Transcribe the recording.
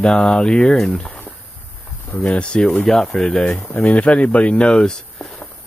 Down out here and we're gonna see what we got for today. I mean, if anybody knows